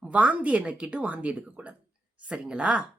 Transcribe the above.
வாந்தியை நக்கிட்டு வாந்தி எடுக்கக்கூடாது. சரிங்களா?